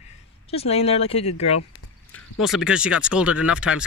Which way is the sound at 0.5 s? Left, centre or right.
Centre.